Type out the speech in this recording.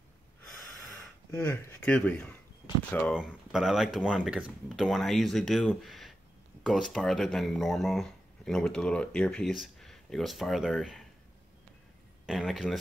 Excuse me. So, but I like the one because the one I usually do goes farther than normal. You know, with the little earpiece, it goes farther, and I can listen.